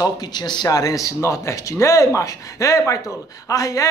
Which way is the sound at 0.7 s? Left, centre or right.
Left.